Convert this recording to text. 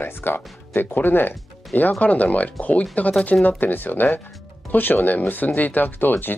ないですか。で、これね、エアカナダの前でこういった形になってるんですよね。都市をね、結んでいただくと自